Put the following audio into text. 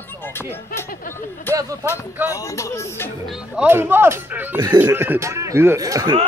Wer so tanzen kann? Olmaz.